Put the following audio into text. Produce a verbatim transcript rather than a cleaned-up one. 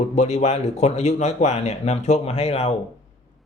ตรบริวารหรือคนอายุน้อยกว่าเนี่ยนำโชคมาให้เรา